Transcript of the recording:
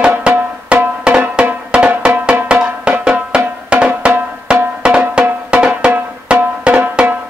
(no speech)